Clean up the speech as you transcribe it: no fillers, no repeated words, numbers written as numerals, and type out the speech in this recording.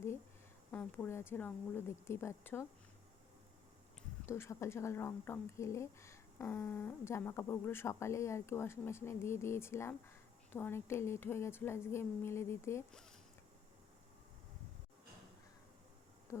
পড়ে আছে রঙগুলো দেখতেই পাচ্ছ। তো সকাল সকাল রং টং খেলে জামা কাপড়গুলো সকালেই আর কি ওয়াশিং মেশিনে দিয়ে দিয়েছিলাম। তো অনেকটাই লেট হয়ে গেছিলো আজকে মেলে দিতে। তো।